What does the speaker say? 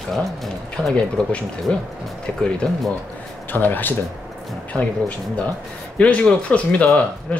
편하게 물어보시면 되고요. 댓글이든 뭐 전화를 하시든 편하게 물어보시면 됩니다. 이런 식으로 풀어줍니다. 이런.